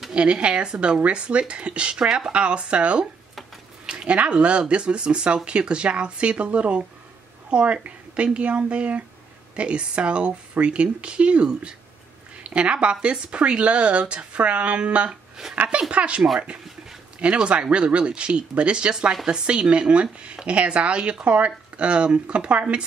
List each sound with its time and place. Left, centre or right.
0.1 s speech: right
2.3 s speech: right
17.2 s speech: right